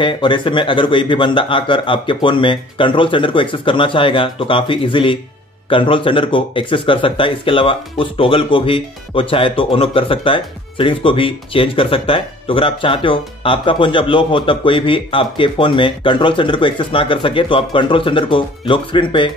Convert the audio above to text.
है। और ऐसे में अगर कोई भी बंदा आकर आपके फोन में कंट्रोल सेंटर को एक्सेस करना चाहेगा तो काफी easily control centre को एक्सेस कर सकता है। इसके अलावा उस टॉगल को भी वो चाहे तो ऑन ऑफ कर सकता है, सेटिंग्स को भी चेंज कर सकता है। तो अगर आप चाहते हो आपका फोन जब लॉक हो तब कोई भी आपके फोन में कंट्रोल सेंटर को एक्सेस ना कर सके, तो आप कंट्रोल सेंटर को लॉक स्क्रीन पे